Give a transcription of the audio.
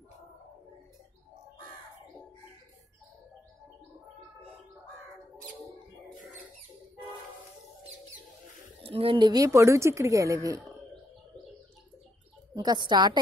ఇంకండి ఇవి పొడుగు చిక్కుడుకాయలు, ఇవి ఇంకా స్టార్ట్.